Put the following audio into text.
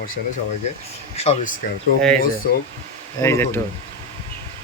সমস্যা নেই, সবাইকে সব স্কয়ার টোপ। এই যে। চোখ। এই যে টোপ।